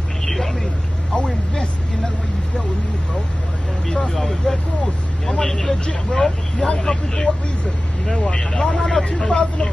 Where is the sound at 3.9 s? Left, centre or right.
Centre.